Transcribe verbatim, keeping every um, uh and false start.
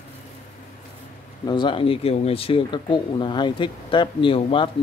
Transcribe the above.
Nó dạng như kiểu ngày xưa các cụ là hay thích tép nhiều bát.